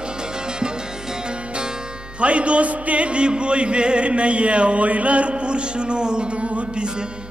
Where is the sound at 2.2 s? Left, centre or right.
Right.